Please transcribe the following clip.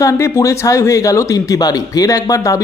কাণ্ডে পুড়ে ছাই হয়ে গেল তিনটি বাড়ি। ফের একবার দাবি।